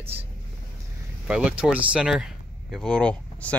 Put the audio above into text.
If I look towards the center, you have a little center.